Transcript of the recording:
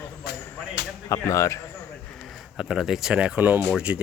আপনারা দেখছেন এখনও মসজিদ।